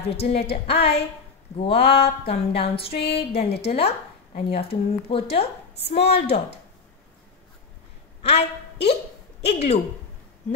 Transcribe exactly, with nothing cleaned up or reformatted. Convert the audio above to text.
Written letter I. Go up, come down straight, then little up, and you have to put a small dot. I, E, igloo.